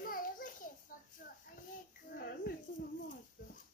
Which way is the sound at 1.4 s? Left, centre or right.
Left.